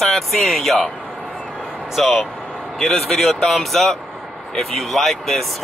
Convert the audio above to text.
Time seeing y'all. So, give this video a thumbs up if you like this.